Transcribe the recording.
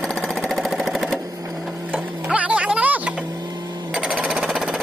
अरे आगे यहाँ लेना रे।